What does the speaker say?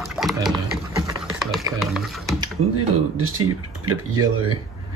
Like little, just a bit of yellow.